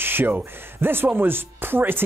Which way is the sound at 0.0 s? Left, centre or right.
Right.